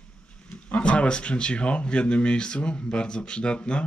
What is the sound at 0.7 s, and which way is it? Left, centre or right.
Speech, left.